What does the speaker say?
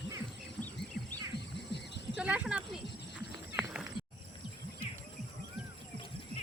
চলে আসুন আপনি।